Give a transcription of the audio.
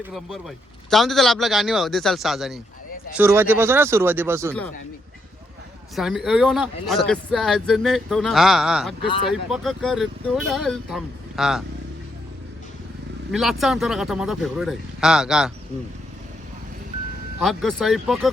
एक नंबर भाई. जाऊन दे त्याला, आपलं गाणी वाहू दे चाल साजानी. सुरुवातीपासून ना, सुरुवातीपासून. सॅमी यो ना, अग साजने तो ना. हा, हा. अग स्वयंपाक करतो ना, थांब. हा. मी लाचचा अंतर आता माझा फेवरेट आहे. हा का? अग स्वयंपाक.